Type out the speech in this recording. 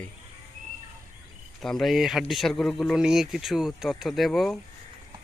তো আমরা এই হাড্ডিসার গরুগুলো নিয়ে কিছু তথ্য দেব।